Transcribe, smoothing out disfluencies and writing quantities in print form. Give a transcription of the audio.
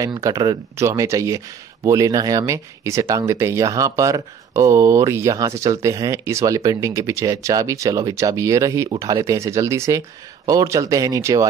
Cutter जो हमें चाहिए वो लेना है हमें। इसे टांग देते हैं यहाँ पर और यहाँ से चलते हैं। इस वाले पेंटिंग के पीछे है चाबी। चलो अभी चाबी ये रही, उठा लेते हैं इसे जल्दी से और चलते हैं नीचे वाले।